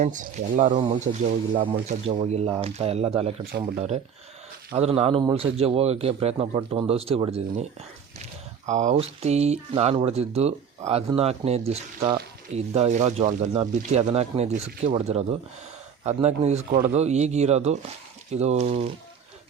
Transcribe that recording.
Friends, ಎಲ್ಲರೂ ಮುಳ್ಸಜ್ಜೆ ಹೋಗಿಲ್ಲ, ಮುಳ್ಸಜ್ಜೆ ಹೋಗಿಲ್ಲ ಅಂತ ಎಲ್ಲ ತಲೆ ಕೆಡ್ಸ್ಕೊಂಡ್ಬಿಟ್ಟವ್ರೆ. ಆದರೂ ನಾನು ಮುಳ್ಸಜ್ಜೆ ಹೋಗೋಕ್ಕೆ ಪ್ರಯತ್ನಪಟ್ಟು ಒಂದು ಔಷಧಿ ಹೊಡೆದಿದ್ದೀನಿ. ಆ ಔಷಧಿ ನಾನು ಹೊಡೆದಿದ್ದು 14ನೇ ದಿವಸ ಇರೋ ಜೋಳದಲ್ಲಿ. ನಾನು ಬಿತ್ತಿ 14ನೇ ದಿವಸಕ್ಕೆ ಹೊಡೆದಿರೋದು. 14ನೇ ದಿವ್ಸಕ್ಕೆ ಹೊಡೆದು ಈಗ ಇರೋದು ಇದು.